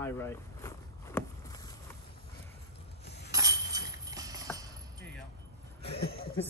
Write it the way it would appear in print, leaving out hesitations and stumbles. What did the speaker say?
High right. Here you go.